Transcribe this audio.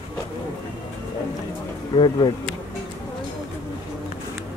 Wait wait.